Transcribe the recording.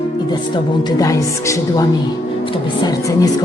Idę z tobą, ty dajesz skrzydła mi, w tobie serce nie.